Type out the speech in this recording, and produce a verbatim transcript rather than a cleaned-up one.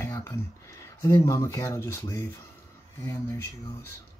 Happen. I think Mama Cat will just leave. And there she goes.